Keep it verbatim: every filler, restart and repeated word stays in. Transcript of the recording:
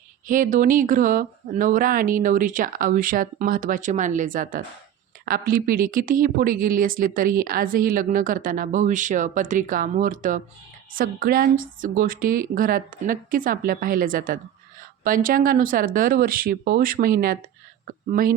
हे दोन्ही ग्रह नवरा आणि नवरीच्या आयुष्यात महत्त्वाचे मानले जातात. आपली पिढी कितीही पुढे गेली असली तरीही आजही लग्न करताना भविष्य, पत्रिका, मुहूर्त सगळ्याच गोष्टी घरात नक्कीच आपल्या पाहिल्या जातात. पंचांगानुसार दरवर्षी पौष महिन्यात महिन्या.